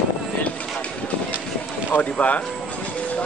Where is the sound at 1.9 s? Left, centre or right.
Left.